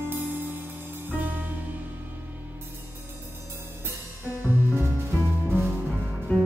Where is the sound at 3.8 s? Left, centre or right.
Right.